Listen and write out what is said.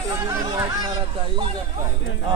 No Alto Marataízes, rapaz.